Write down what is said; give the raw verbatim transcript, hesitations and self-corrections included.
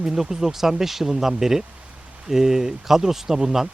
bin dokuz yüz doksan beş yılından beri e, kadrosunda bulunan